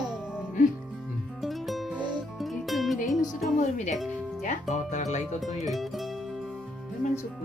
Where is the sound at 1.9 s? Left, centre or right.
Centre.